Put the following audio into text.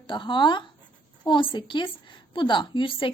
Daha 18. Bu da 180.